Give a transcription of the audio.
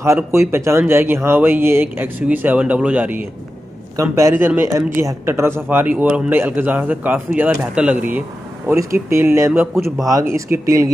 हर कोई पहचान जाए कि हाँ भाई ये एक XUV 700 जा रही है। कंपैरिजन में MG Hector, Tata Safari और Hyundai Alcazar से काफ़ी ज़्यादा बेहतर लग रही है। और इसकी टेल लैम्प का कुछ भाग इसकी टेल।